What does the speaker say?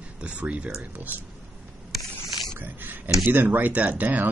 the free variables. Okay, and if you then write that down,